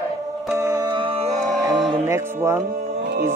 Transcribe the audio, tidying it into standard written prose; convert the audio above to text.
And the next one is